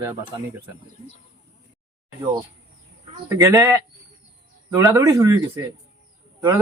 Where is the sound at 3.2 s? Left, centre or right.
Centre.